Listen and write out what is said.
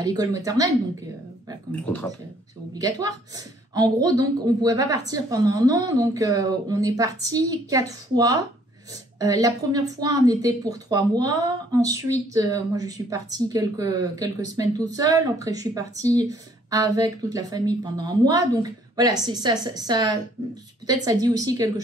L'école maternelle, donc voilà, c'est obligatoire. En gros, donc, on ne pouvait pas partir pendant un an, donc on est parti quatre fois. La première fois, on était pour 3 mois. Ensuite, moi, je suis partie quelques semaines toute seule. Après, je suis partie avec toute la famille pendant un mois. Donc, voilà, c'est ça, peut-être ça dit aussi quelque